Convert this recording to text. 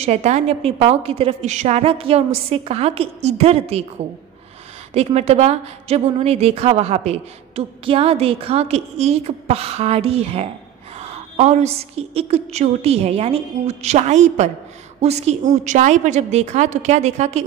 शैतान ने अपनी पाँव की तरफ इशारा किया और मुझसे कहा कि इधर देखो। तो एक मर्तबा जब उन्होंने देखा वहाँ पे तो क्या देखा कि एक पहाड़ी है और उसकी एक चोटी है, यानी ऊंचाई पर, उसकी ऊंचाई पर जब देखा तो क्या देखा कि।